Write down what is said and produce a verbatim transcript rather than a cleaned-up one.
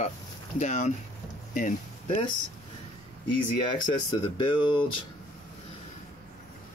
Up, down, in this. Easy access to the bilge.